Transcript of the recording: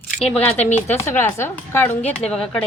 हे बघा, आता मी इथं सगळं असं काढून घेतले बघा. कढई.